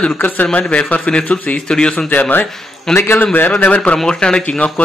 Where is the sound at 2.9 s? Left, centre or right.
Left.